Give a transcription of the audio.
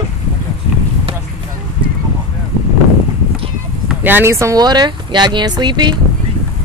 Y'all need some water? Y'all getting sleepy?